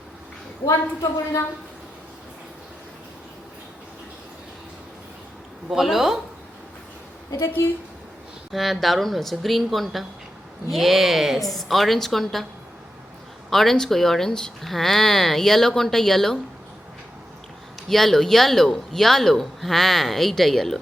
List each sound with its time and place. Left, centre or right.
5.7 s speech: centre
7.3 s a woman's voice: left
8.5 s speech: centre
13.5 s speech: centre
17.8 s speech: centre